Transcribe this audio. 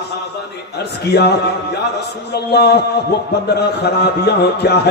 सहाबा ने अर्ज किया, या रसूल अल्लाह, वो 15 खराबियां क्या है?